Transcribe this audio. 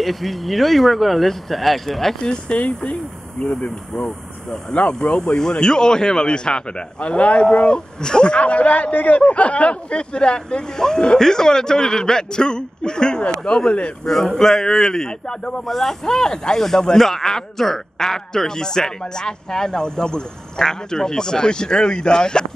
If you know you weren't going to listen to X, if X didn't say anything, you would have been broke. So, not broke, but you would have. You owe him at least half of that. A lie, bro. After that, nigga. I fifth of that, nigga. He's the one that told you to bet two. You double it, bro. Like, really? I said I double my last hand. I ain't going to double it. No, after he said it. My last hand, I'll double it. After he said it. Push it early, dog.